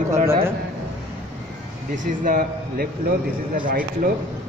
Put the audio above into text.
Gallbladder. This is the left lobe, this is the right lobe.